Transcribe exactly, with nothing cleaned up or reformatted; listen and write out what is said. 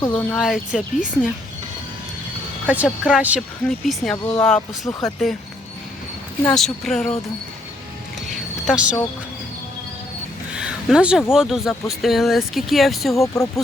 Лунає ця пісня. Хоча б краще б не пісня була, а послухати нашу природу, пташок. У нас же воду запустили, скільки я всього пропустила.